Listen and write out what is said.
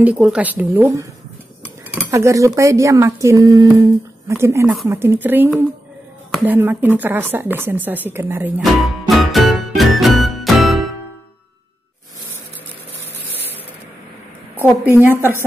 Di kulkas dulu agar supaya dia makin enak, makin kering dan makin kerasa deh sensasi kenarinya. Kopinya.